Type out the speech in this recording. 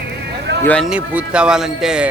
ఇవన్నీ పూర్తి అవ్వాలంటే.